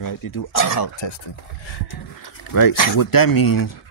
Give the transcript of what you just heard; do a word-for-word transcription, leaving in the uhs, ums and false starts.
Right? They do I H O T testing. Right? So what that means